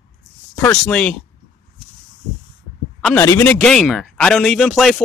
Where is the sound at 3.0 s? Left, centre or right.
Centre.